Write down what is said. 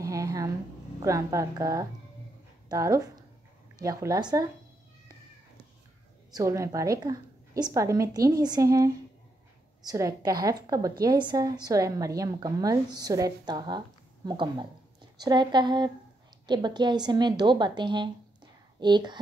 हैं हम कुरान पाक का तारुफ़ या ख़ुलासा 16वें पारे का। इस पारे में तीन हिस्से हैं, सूरह कहफ़ का बकिया हिस्सा, सूरह मरियम मुकम्मल, सूरह ताहा मुकम्मल। सूरह कहफ़ के बकिया हिस्से में दो बातें हैं। एक।